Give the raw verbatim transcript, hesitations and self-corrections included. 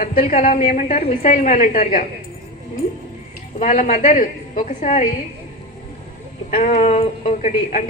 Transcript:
అబ్దుల్ కలాం ఏమంటారు? Missile man అంటారుగా. ఉమ్? వాళ్ళ మదర్ ఒకసారి ఆ, ఒకటి అంటే.